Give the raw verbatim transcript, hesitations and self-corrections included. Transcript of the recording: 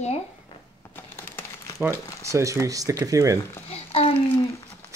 Yeah. Right, so should we stick a few in? Um.